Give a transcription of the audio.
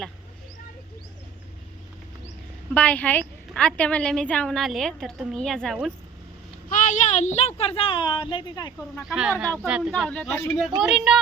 Bye. हाय आत्या म्हणल्या मी जाऊन आले, तर तुम्ही या जाऊन. हा, या लवकर जा, लय बी काय करू नका. मोरगाव करून जातो, गावलं तरी. पोरींनो.